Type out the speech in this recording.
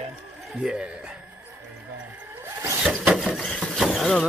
Yeah. I don't know.